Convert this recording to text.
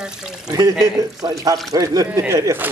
6-7 হইল।